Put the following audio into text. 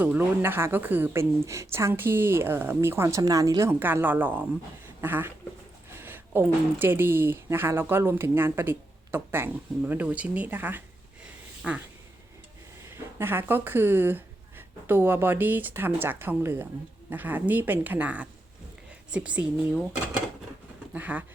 สู่รุ่นนะคะ ก็คือเป็นช่างที่มีความชำนาญในเรื่องของการหล่อหลอมนะคะ องค์เจดีย์นะคะแล้วก็รวมถึงงานประดิษฐ์ตกแต่งมาดูชิ้นนี้นะคะ อ่ะ นะคะก็คือ ตัว body จะทำจากทองเหลืองนะคะ นี่เป็นขนาด 14 นิ้ว นะคะ